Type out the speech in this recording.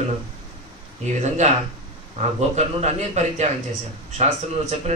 ఈ విధంగా ఆ గోకర్ణుడు అన్ని పరిత్యాగం చేశాడు. శాస్త్రంలో చెప్పిన.